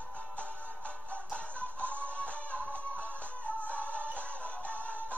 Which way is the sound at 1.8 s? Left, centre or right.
Left.